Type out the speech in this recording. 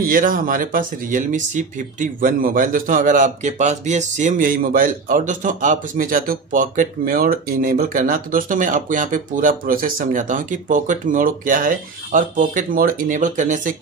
ये रहा हमारे पास Realme C51 mobile. दोस्तों अगर आपके पास भी है सेम यही मोबाइल और दोस्तों आप उसमें चाहते हो pocket mode enable करना, तो दोस्तों मैं आपको यहाँ पे पूरा प्रोसेस समझाता हूँ कि पॉकेट मोड क्या है और pocket mode enable करने से।